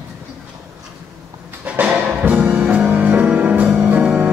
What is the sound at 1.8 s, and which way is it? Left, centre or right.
Music, right.